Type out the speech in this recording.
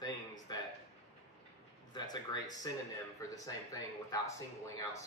Things that's a great synonym for the same thing without singling out.